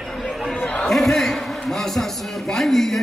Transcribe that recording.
OK，马上是欢迎。